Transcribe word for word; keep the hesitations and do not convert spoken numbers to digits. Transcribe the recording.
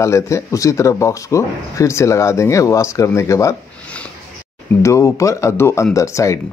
थे उसी तरह बॉक्स को फिर से लगा देंगे वॉश करने के बाद, दो ऊपर और दो अंदर साइड।